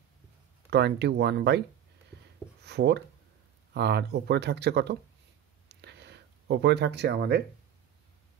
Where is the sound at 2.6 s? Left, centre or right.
Right.